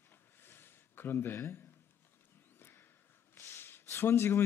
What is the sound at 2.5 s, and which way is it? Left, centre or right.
Horse, left.